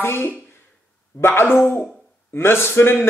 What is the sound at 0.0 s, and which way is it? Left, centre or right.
A woman's voice, left.